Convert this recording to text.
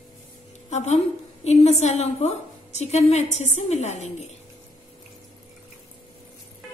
अब हम इन मसालों को चिकन में अच्छे से मिला लेंगे।